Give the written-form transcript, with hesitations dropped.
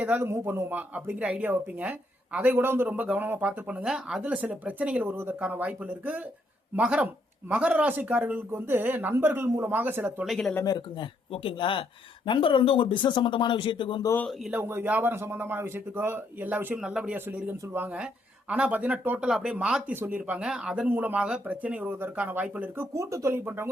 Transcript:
ஏதாவது மூவ் பண்ணுவோமா அப்படிங்கிற ஐடியா வைப்பீங்க. அதை கூட வந்து ரொம்ப கவனமாக பார்த்து பண்ணுங்க. அதில் சில பிரச்சனைகள் வருவதற்கான வாய்ப்புகள் இருக்கு. மகர ராசிக்காரர்களுக்கு வந்து நண்பர்கள் மூலமாக சில தொல்லைகள் எல்லாமே இருக்குங்க. ஓகேங்களா? நண்பர்கள் வந்து உங்கள் பிஸ்னஸ் சம்மந்தமான விஷயத்துக்கு வந்தோ இல்லை உங்கள் வியாபாரம் சம்மந்தமான விஷயத்துக்கோ எல்லா விஷயமும் நல்லபடியாக சொல்லியிருக்குன்னு சொல்லுவாங்க. ஆனால் பார்த்தீங்கன்னா டோட்டலாக அப்படியே மாற்றி சொல்லியிருப்பாங்க. அதன் மூலமாக பிரச்சனை வருவதற்கான வாய்ப்புகள் இருக்குது. கூட்டு தொழில் பண்ணுறவங்க.